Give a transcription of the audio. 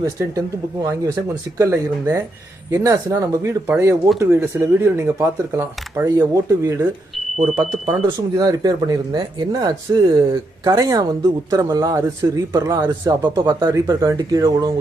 வச்சிட்டேன், 10th புக்கும் வாங்கி வச்சேன். கொஞ்சம் சிக்கலில் இருந்தேன். என்ன ஆச்சுன்னா, நம்ம வீடு பழைய ஓட்டு வீடு, சில வீடியோவில் நீங்கள் பார்த்துருக்கலாம். பழைய ஓட்டு வீடு ஒரு 10-12 வருஷம் முந்தி தான் ரிப்பேர் பண்ணியிருந்தேன். என்ன ஆச்சு, கரையான் வந்து உத்தரமெல்லாம் அரிச்சு, ரீப்பர்லாம் அரிச்சு, அப்பப்போ பார்த்தா ரீப்பர் கரண்ட்டு கீழே விழும்.